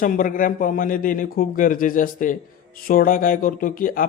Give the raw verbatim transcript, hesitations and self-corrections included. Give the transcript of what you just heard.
शंभर ग्रॅम प्रमाणे देणे खूप गरजेचे असते. सोडा काय करतो की?